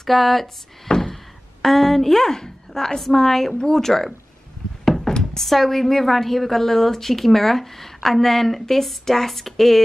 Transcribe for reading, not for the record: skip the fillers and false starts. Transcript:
Skirts. And yeah, that is my wardrobe. So we move around here, we've got a little cheeky mirror, and then this desk